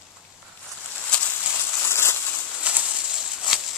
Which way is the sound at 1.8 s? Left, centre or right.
Left.